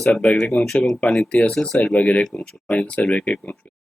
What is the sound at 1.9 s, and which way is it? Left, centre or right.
Speech, left.